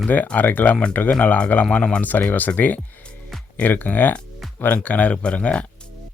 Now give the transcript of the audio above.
அரை கிலோமீட்டருக்கு நல்ல அகலமான மண் சாலை வசதி இருக்குங்க. பாருங்க, கிணறு பாருங்கள்.